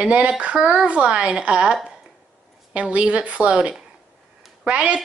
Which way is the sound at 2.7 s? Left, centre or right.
Right.